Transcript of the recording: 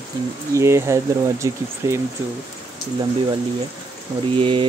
ये है दरवाजे की फ्रेम जो लंबी वाली है और ये।